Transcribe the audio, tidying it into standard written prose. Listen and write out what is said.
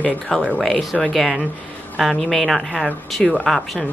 Colorway. So again, you may not have two options.